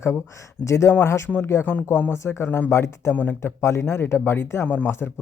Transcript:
দেখাবো। যদিও আমার হাঁস মুরগি এখন কম আছে, কারণ আমি বাড়িতে তেমন একটা পালি না, আর এটা বাড়িতে আমার মাছের।